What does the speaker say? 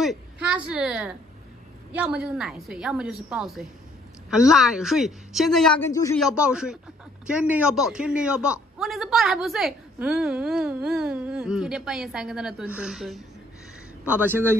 他是要么就是奶睡，要么就是抱睡。还奶睡，现在压根就是要抱睡，天天要抱，天天要抱。问题是抱了还不睡，天天半夜三更在那蹲蹲蹲。爸爸现在。